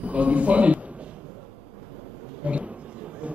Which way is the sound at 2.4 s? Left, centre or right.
Right.